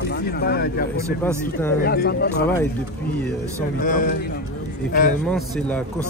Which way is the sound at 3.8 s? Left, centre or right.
Left.